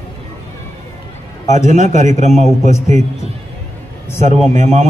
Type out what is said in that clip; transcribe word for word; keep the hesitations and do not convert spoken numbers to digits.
આજના કાર્યક્રમમાં ઉપસ્થિત સર્વ મહેમાનો.